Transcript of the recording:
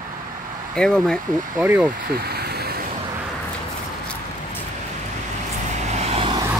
Evo me u Oriovcu.